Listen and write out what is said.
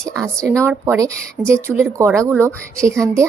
আঁচড়ে নেওয়ার পরে যে চুলের গোড়াগুলো সেখান দিয়ে।